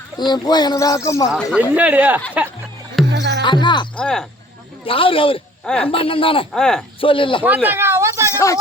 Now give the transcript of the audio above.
நீ போய் எனக்கு வேக்கமா. என்னடியா? அண்ணா, யாரு அவரு? நம்ம அண்ணன் தானே? சொல்லிடலாம். சொல்லு.